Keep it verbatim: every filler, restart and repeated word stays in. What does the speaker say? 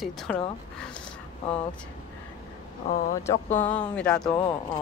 수 있도록 어, 어, 조금이라도.